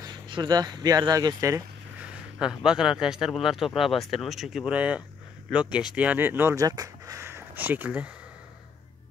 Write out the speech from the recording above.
Şurada bir yer daha göstereyim. Bakın arkadaşlar, bunlar toprağa bastırılmış. Çünkü buraya lok geçti. Yani ne olacak? Şu şekilde.